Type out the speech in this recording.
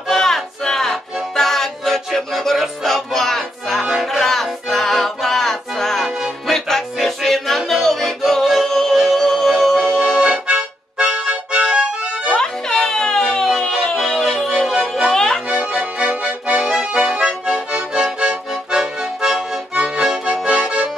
Так зачем нам расставаться, расставаться? Мы так спешим на Новый год.